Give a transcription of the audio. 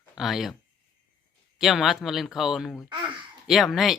હા, એમ કેમ હાથમાં લઈને ખાવાનું હોય? એમ નહીં.